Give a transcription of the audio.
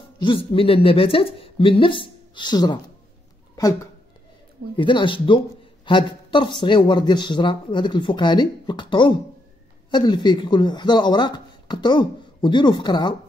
جزء من النباتات من نفس الشجرة بحال هكا. إذا غنشدو هاد الطرف الصغيور ديال الشجرة هذاك الفوقاني نقطعوه، هذا اللي فيه كيكون حدا الأوراق نقطعوه ونديروه في قرعه.